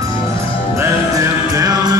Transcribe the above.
Let them down.